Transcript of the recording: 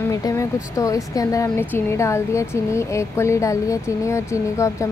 मीठे में कुछ, तो इसके अंदर हमने चीनी डाल दी है। चीनी एक कोली डाली है चीनी, और चीनी को आप।